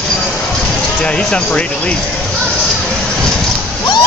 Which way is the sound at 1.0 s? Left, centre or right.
Centre.